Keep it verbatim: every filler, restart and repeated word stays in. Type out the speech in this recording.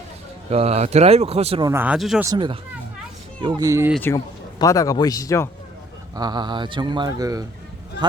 어, 드라이브 코스로는 아주 좋습니다. 여기 지금 바다가 보이시죠? 아, 정말 그.